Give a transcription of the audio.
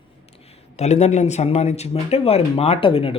తల్లిదండ్రులను సన్మానించడం అంటే వారి మాట వినడం.